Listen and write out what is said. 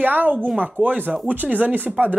Alguma coisa utilizando esse padrão.